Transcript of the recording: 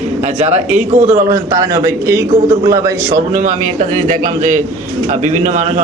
আর যারা এই কবুতর ভালোবাসেন তারা নেবে ভাই। এই কবুতরগুলো ভাই সর্বনিম্ন আমি একটা জিনিস দেখলাম যে বিভিন্ন মানুষ।